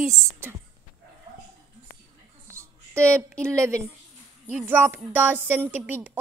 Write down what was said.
Step 11. You drop the centipede.